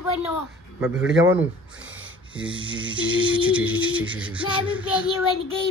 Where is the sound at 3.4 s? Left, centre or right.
Centre.